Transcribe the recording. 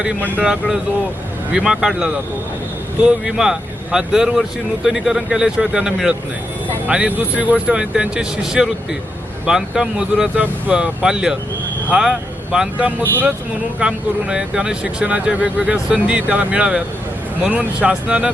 मंडळाकडे जो विमा काढला जातो तो विमा हा दरवर्षी नूतनीकरण केल्याशिवाय त्यांना मिळत नाही. आणि दुसरी गोष्ट म्हणजे त्यांची शिष्यवृत्ती, बांधकाम मजुराचा पाल्य हा बांधकाम मजूरच म्हणून काम करू नये, त्यांना शिक्षणाच्या वेगवेगळ्या संधी त्याला मिळाव्यात म्हणून शासनानं.